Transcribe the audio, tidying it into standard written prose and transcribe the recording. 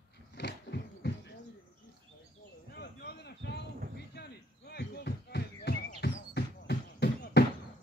Evo ti ovde na šalu, Bićani, gledaj koliko traje.